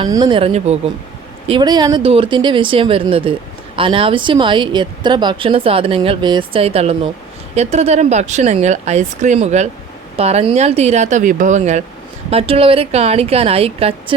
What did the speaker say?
കണ്ണ് നിറഞ്ഞു പോകും. ഇവിടെയാണ് ധൂർത്തിന്റെ വിഷയം വരുന്നത്. അനാവശ്യമായി എത്ര ഭക്ഷണ സാധനങ്ങൾ വേസ്റ്റായി തള്ളുന്നു. എത്ര തരം ഭക്ഷണങ്ങൾ, ഐസ്ക്രീമുകൾ, പറഞ്ഞാൽ തീരാത്ത വിഭവങ്ങൾ മറ്റുള്ളവരെ കാണിക്കാനായി കച്ച.